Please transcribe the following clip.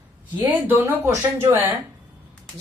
ये दोनों क्वेश्चन जो हैं।